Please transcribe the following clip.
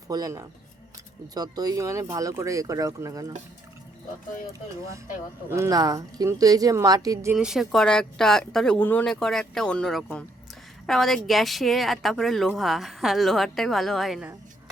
ফোলে না, যতই মানে ভালো করে এ করা হোক না কেন। যতই অত লোহারটাই অত না, কিন্তু এই যে মাটির জিনিসে করা একটা, তারপরে উনুনে করা একটা অন্যরকম। আর আমাদের গ্যাসে আর তারপরে লোহা, আর লোহারটাই ভালো হয় না।